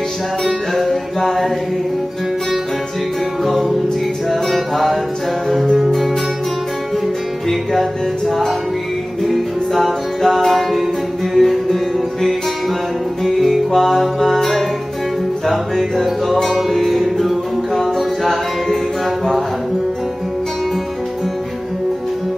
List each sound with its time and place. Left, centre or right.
0.4 s music: centre
3.4 s music: centre
7.4 s music: centre